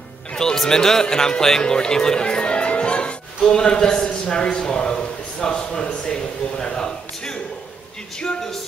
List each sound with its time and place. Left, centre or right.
0.3 s music: centre
0.6 s a man's voice: centre